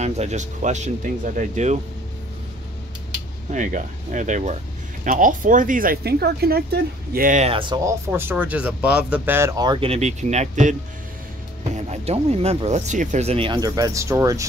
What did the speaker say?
I just question things that I do. There you go. There they were. Now all four of these I think are connected. Yeah, so all four storages above the bed are going to be connected. And I don't remember. Let's see if there's any underbed storage.